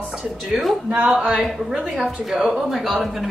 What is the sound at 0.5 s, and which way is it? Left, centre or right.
Speech, centre.